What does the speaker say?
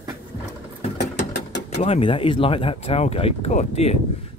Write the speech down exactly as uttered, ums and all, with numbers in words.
Blimey, that is like that tailgate. God dear.